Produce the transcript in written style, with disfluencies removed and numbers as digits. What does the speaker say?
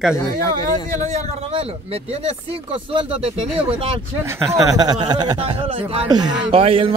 Casi. Yo sí le dije al Gordomelo, me tiene 5 sueldos detenidos, porque estaba el chelo. Ay, el